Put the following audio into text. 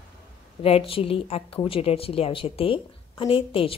Red chilli, આખું જે red chilli આવે છે તે, અને તેજ.